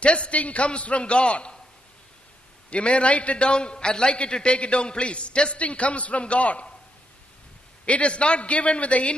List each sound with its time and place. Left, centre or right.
0.0 s a man's voice: left
2.7 s a man's voice: left
7.8 s a man's voice: left